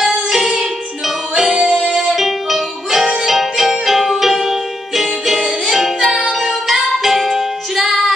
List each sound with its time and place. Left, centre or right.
0.0 s music: centre
2.1 s music: centre